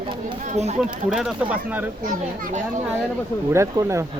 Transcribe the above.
कोण कोण पुढ्यात असं बसणार कोण आहे? पुढ्यात कोण नाही.